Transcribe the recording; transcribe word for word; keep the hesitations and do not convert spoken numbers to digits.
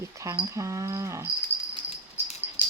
อีกครั้งค่ะ